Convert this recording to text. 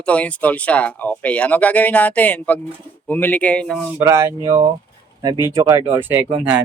Auto install siya. Okay, ano gagawin natin pag bumili kayo ng brand new na video card or second hand?